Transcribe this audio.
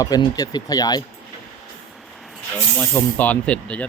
เป็น70ขยาย เดี๋ยวมาชมตอนเสร็จเดี๋ยวจะ